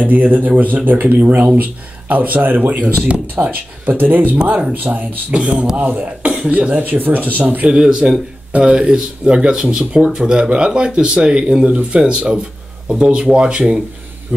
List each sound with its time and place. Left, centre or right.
0.0 s speech: right
5.3 s speech: right
5.8 s speech: right